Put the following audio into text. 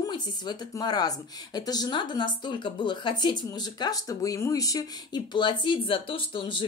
Вдумайтесь в этот маразм. Это же надо настолько было хотеть мужика, чтобы ему еще и платить за то, что он живет.